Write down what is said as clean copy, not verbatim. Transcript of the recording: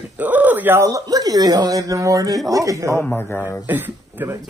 Oh, y'all, look at him in the morning. Look at him. Oh my gosh. Can I?